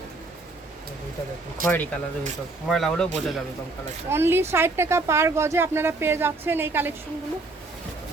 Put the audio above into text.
এটা দেখেন, খয়েরি কালারের ভিতর, ময়লা হলেও বোঝা যাবে কম কালার। অনলি 60 টাকা পার গজে আপনারা পেয়ে যাচ্ছেন এই কালেকশনগুলো।